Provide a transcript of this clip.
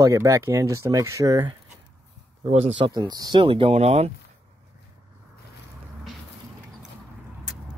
Plug it back in just to make sure there wasn't something silly going on.